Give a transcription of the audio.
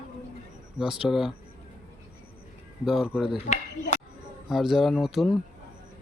গাছটা ব্যবহার করে দেখুন। আর যারা নতুন।